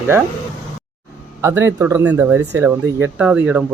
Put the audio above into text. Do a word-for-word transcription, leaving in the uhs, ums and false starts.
அதனைத் தொடர்ந்து இந்த வரிசையில் வந்து எட்டாவது இடம்.